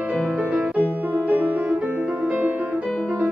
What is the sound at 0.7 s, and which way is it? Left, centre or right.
Piano, right.